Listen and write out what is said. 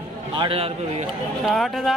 8,000 रुपये भैया। 8,000।